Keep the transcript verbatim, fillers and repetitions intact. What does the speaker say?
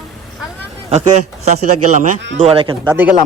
ওকে চাষিরা গেলাম, হ্যাঁ দোয়া রাখেন দাদি, গেলাম।